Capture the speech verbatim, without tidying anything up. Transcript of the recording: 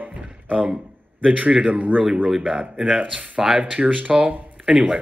Um, they treated them really, really bad. And that's five tiers tall. Anyway.